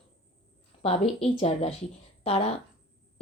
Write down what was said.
পাবে এই চার রাশি। তারা।